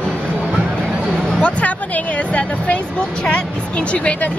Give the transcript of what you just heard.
What's happening is that the Facebook chat is integrated.